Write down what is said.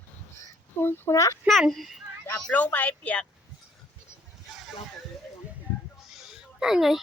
โอ้ยนะนั่น จับลงไปเปียก นั่นไง